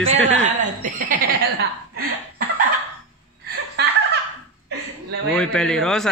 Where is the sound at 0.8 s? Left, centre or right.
Right.